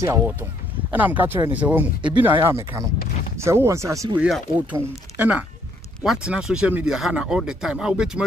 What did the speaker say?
A wɔretɔn, ɛna meka kyerɛ ne sɛ wahu ebi na ayɛ a meka no sɛ wowɔ nsase wei a wɔretɔn, ɛna watena social media ha na all the time a wobɛtumi.